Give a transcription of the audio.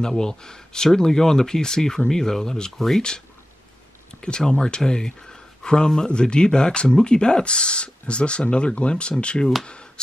That will certainly go on the PC for me, though. That is great. Ketel Marte from the D-backs and Mookie Betts. Is this another glimpse into